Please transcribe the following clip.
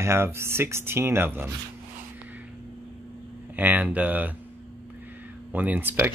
I have 16 of them. And when the